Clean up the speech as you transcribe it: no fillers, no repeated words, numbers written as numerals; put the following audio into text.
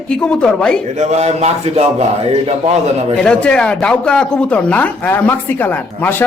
কি কবুতর ভাই? এটা ভাই মাক্সি ডাউকা, এটা পাওয়া যায় না ভাই। এটা হচ্ছে ডাউকা কবুতর না, মাক্সি কালার।